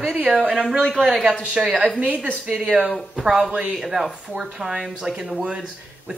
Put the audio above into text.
Video, and I'm really glad I got to show you. I've made this video probably about 4 times, like in the woods with